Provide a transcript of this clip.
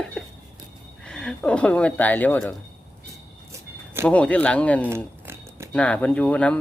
โอ้ย บ่แม่นตายเร็วดอก บ่ฮู้ทีหลัง อันน้าเพิ่นอยู่นำ